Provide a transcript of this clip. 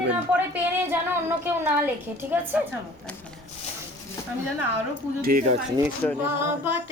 না পরে পেনে যেন অন্য কেউ না লেখে, ঠিক আছে? আচ্ছা, আমি যেন আরো পুজো ঠিক আছে, নিশ্চয়। বাবা।